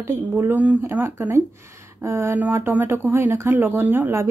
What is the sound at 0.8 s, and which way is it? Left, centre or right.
Speech, right.